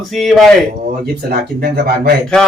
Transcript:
4ไว้ โอ้หยิบสลากกินแบ่งรัฐบาลไว้ ครับ